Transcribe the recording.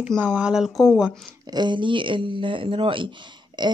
وعلى القوة للرائي.